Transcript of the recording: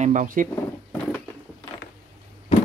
Em bao ship.